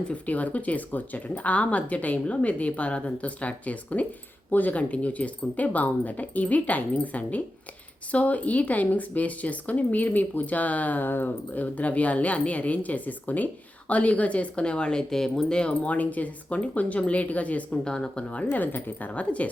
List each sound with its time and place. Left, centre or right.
0.1 s speech: left
15.9 s speech: left
17.7 s speech: centre
18.6 s speech: left